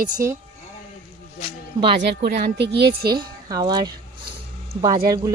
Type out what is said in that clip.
বাজার করে আনতে গিয়েছে, আবার বাজারগুলো।